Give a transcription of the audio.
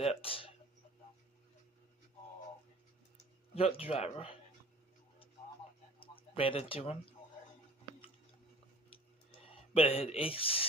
That truck driver ran into him, but it ace.